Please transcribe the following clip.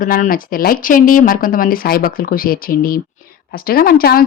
నచ్చితే లైక్ చేయండి, మరికొంతమంది సాయి భక్తులకు షేర్ చేయండి. ఫస్ట్గా మన ఛానల్.